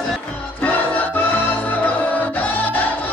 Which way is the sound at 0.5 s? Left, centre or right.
Centre.